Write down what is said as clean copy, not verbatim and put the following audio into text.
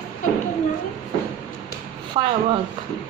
Firework.